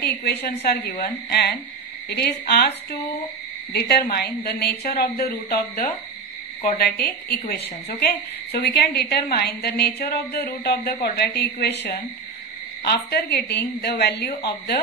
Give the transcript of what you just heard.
Equations are given and it is asked to determine the nature of the root of the quadratic equations. Okay, so we can determine the nature of the root of the quadratic equation after getting the value of the